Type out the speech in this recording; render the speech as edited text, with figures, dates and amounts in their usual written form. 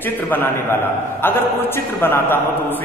चित्र बनाने वाला, अगर कोई चित्र बनाता हो तो उसे।